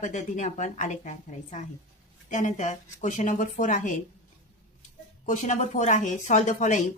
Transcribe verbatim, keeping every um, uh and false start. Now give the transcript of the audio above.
पद्धतीने आपण आलेख तयार करायचा आहे. त्यानंतर question number four आहे. Question number four आहे, solve the following.